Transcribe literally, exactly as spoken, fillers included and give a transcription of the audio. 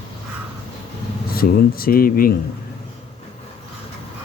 ศูนย์สี่วิ่ง